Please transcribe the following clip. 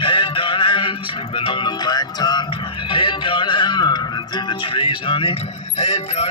Hey, darling, sleeping on the blacktop. Hey, darling, running through the trees, honey. Hey, darling.